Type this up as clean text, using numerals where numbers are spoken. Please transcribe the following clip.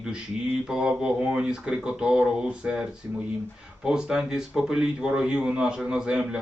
Душі палав вогонь іскри котрого у серці моїм. Повстаньте і спопеліть ворогів наших на землях.